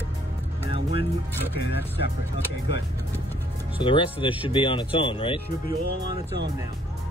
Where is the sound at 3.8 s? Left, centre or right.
Left.